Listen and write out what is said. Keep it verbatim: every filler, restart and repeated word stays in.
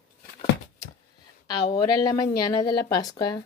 Ahora en la mañana de la Pascua.